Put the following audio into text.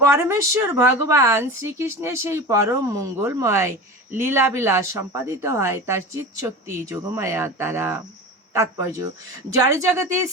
পরমেশ্বর ভগবান শ্রীকৃষ্ণের সেই পরম মঙ্গলময় লীলাবিলাস সম্পাদিত হয় তার চিৎশক্তি যোগমায়ার দ্বারা। তাৎপর্য: জড়জগতে।